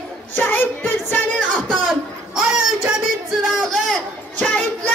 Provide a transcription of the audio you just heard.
Şəhiddir sənin atan, ay ölkəmin çırağı, şəhidlər.